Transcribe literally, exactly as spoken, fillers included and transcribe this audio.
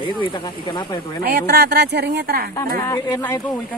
Itu ikan, ikan apa itu? Enak itu. Ayo Tra, tra jaringnya tra. Enak itu ikan.